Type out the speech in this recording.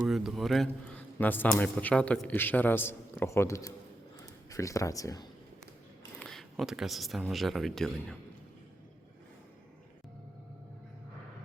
Догори на самий початок і ще раз проходить фільтрацію. Отака система жировідділення.